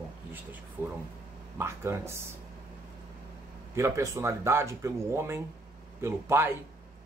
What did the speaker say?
Conquistas que foram marcantes pela personalidade, pelo homem, pelo pai.